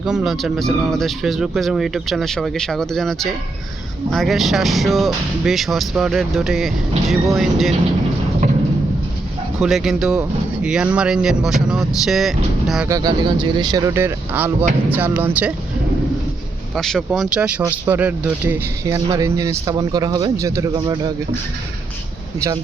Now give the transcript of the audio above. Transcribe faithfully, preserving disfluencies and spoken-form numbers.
Launch and vessel Bangladesh Facebook page এবং YouTube channel সবাইকে স্বাগত জানাচ্ছি। আগের সাতশো বিশ হর্স পাওয়ারের দুটি জিবো ইঞ্জিন খুলে কিন্তু ইয়ানমার ইঞ্জিন বসানো হচ্ছে ঢাকা কালীগঞ্জ ইলিশা রুটের আলবারি চার লঞ্চে। পাঁচশো পঞ্চাশ হর্স পাওয়ারের দুটি ইয়ানমার ইঞ্জিন স্থাপন করা হবে, যতটুকু আমরা জানতে।